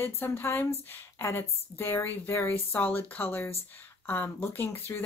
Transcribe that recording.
Sometimes, and it's very, very solid colors. Looking through